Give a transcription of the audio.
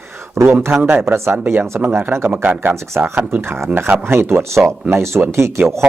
รวมทั้งได้ประสานไปยังสำนักงานคณะกรรมการการศึกษาขั้นพื้นฐานนะครับให้ตรวจสอบในส่วนที่เกี่ยวข้อง